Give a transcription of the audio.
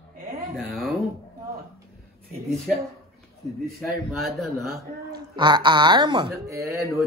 É? Não. Ó, você deixa armada lá. A arma? É, no